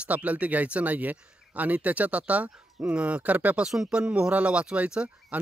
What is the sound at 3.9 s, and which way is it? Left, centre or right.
Speech, right.